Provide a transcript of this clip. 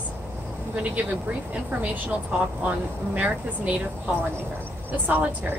I'm going to give a brief informational talk on America's native pollinator, the solitary.